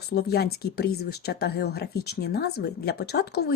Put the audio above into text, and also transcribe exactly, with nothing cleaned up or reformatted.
Слов'янські прізвища та географічні назви, для початку.